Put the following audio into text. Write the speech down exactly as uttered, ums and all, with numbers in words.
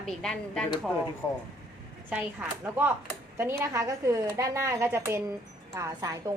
เบรกด้านด้านคอ ที่คอ ใช่ค่ะ แล้วก็ตัวนี้นะคะก็คือด้านหน้าก็จะเป็นอ่าสายตรง